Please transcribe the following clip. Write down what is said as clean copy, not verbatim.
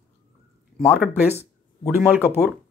Market place Gudimalkapur.